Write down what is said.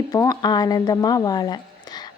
இப்போ ஆனந்தமாக வாழ.